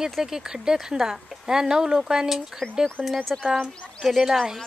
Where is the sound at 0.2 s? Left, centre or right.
Centre.